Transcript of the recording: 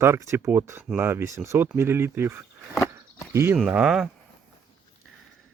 Teapot на 800 мл і на